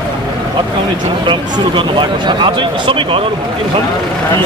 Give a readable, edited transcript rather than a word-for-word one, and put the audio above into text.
भत्काउने जुन क्रम सुरु गर्नुभएको छ, आजै सबै घरहरू भत्किन्छन्।